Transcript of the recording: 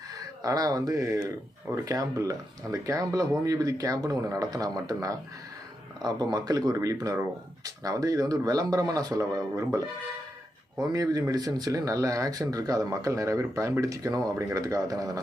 ஆனால் வந்து ஒரு கேம்ப் இல்லை. அந்த கேம்பில் ஹோமியோபதி கேம்ப்புன்னு ஒன்று நடத்தினா மட்டும்தான் அப்போ மக்களுக்கு ஒரு விழிப்புணர்வு. நான் வந்து இதை வந்து ஒரு விளம்பரமாக நான் சொல்ல விரும்பலை. ஹோமியோபதி மெடிசன்ஸ்லேயும் நல்ல ஆக்ஷன் இருக்குது, அதை மக்கள் நிறைய பேர் பயன்படுத்திக்கணும் அப்படிங்கிறதுக்காக தான் அதை நான்.